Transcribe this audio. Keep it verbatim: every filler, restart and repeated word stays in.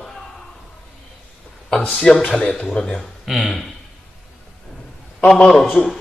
An siam tha leh tur ania. Amaherawhchu.